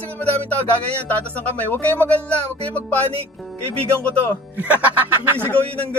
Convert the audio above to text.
Madaming tao, gaganyan, tataas ng kamay. Huwag kayong mag-alala, huwag kayong magpanic. Kaibigan ko to. Sumisigaw yun ng